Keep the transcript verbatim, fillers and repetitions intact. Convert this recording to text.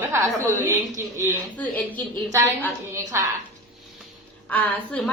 ค่ะซื้อเองกินเอง ซื้อเองกินเอง จ่ายเงินเองค่ะ อ่าซื้อมา